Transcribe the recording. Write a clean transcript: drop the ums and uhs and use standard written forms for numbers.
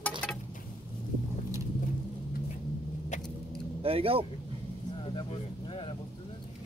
There you go. Yeah, that was.